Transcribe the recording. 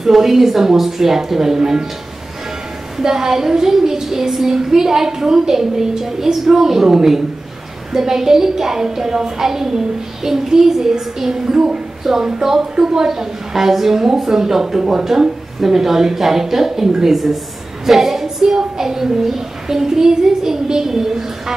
Fluorine is the most reactive element. The halogen which is liquid at room temperature is bromine. Bromine. The metallic character of element increases in group from top to bottom. As you move from top to bottom, the metallic character increases. Valency of element increases in beginning.